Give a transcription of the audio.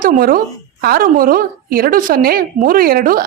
3632032.